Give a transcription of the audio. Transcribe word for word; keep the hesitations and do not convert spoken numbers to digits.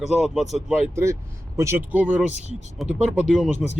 Показала двадцять два і три початковий розхід. Ну, тепер подивимось, наскільки.